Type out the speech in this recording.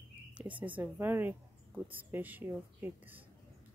This is a very good species of pigs.